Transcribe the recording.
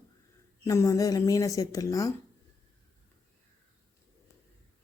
நம்ம வந்து அதில் மீனை சேர்த்துடலாம்.